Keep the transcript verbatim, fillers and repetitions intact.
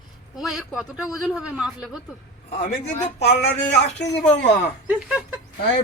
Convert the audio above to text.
ওমা, এ কতটা ওজন হবে মাপলে হতো? আমি কিন্তু পার্লারে আসতে দেবো মা। তাই।